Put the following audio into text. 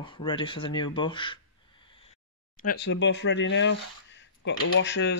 Ready for the new bush. Right, so they're both ready now. Got the washers.